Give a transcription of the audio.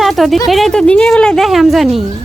তো এটাই তো দিনের বেলায় দেখে আমি জানি।